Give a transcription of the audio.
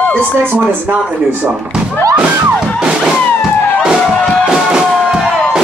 This next one is not a new song.